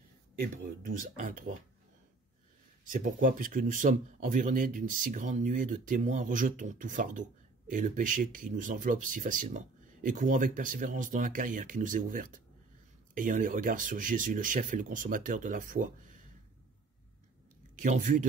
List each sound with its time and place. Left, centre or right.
0.4 s speech: right
2.8 s speech: right
17.7 s speech: right